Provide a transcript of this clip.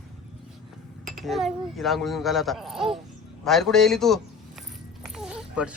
हिला आंघोळ घेऊन घाल आता. बाहेर कुठे येली तू?